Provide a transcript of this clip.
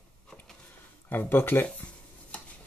I have a booklet.